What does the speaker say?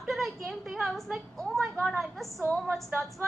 I came to you, I was like, oh my God, I miss so much. That's why.